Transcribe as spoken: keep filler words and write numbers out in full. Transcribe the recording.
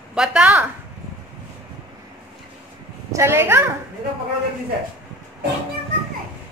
बता, चलेगा? पकड़ो जल्दी से।